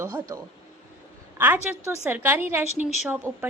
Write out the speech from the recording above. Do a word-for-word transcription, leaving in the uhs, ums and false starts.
હતો. આ જથ્થો સરકારી રેશનિંગ શોપ ઉપર.